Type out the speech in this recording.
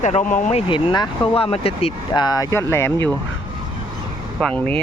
แต่เรามองไม่เห็นนะ เพราะว่ามันจะติด ยอดแหลมอยู่ ฝั่งนี้